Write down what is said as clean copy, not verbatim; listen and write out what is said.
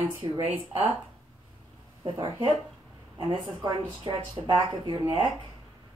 To raise up with our hip, and this is going to stretch the back of your neck.